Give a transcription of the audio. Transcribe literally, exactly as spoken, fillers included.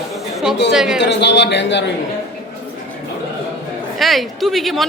সব জায়গায়। ভিতরে যাওয়া ডেঞ্জার হইব। এই, তুমি কি মনে